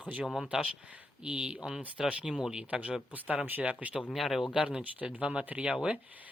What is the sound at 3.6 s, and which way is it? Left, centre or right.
Speech, right.